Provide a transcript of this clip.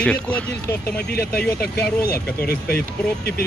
Привет владельцу автомобиля Toyota Corolla, который стоит в пробке перед.